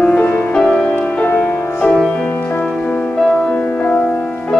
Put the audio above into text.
(no speech)